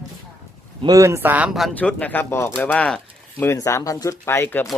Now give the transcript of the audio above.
13,000 ชุดนะครับ บอกเลยว่า 13,000 ชุดไปเกือบหมด